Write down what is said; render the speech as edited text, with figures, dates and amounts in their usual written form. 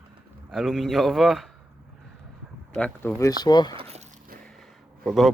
Aluminiowa. Tak to wyszło. Podobno.